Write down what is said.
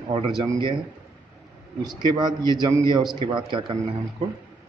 Order जम गया है। उसके बाद ये जम गया, उसके बाद क्या करना है हमको?